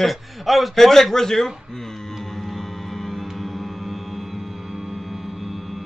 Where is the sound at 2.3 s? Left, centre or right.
Centre.